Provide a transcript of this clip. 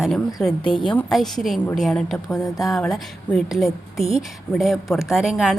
ഞാനും ഹൃദയും ഐശ്വര്യയും കൂടിയാണ് കേട്ടോ പോകുന്നത്. അവളെ വീട്ടിലെത്തി. ഇവിടെ പുറത്താരെയും കാണുന്ന.